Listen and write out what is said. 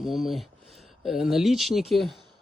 Ми налічники.